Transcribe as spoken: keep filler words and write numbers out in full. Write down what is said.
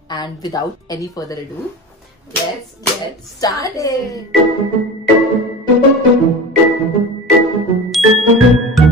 And without any further ado, let's get started.